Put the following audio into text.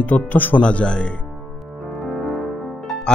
তথ্য শোনা যায়।